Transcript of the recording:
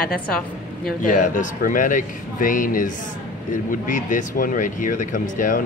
That's off near the... Yeah, the spermatic vein is, it would be this one right here that comes down.